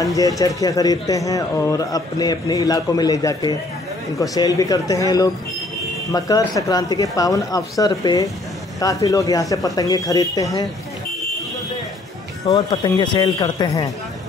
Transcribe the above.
मांझे चरखियाँ खरीदते हैं और अपने अपने इलाकों में ले जाके इनको सेल भी करते हैं लोग। मकर संक्रांति के पावन अवसर पे काफ़ी लोग यहाँ से पतंगे खरीदते हैं और पतंगे सेल करते हैं।